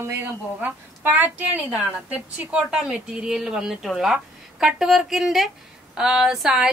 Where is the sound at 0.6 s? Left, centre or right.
Right.